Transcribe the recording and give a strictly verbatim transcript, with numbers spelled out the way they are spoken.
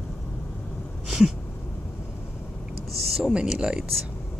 So many lights.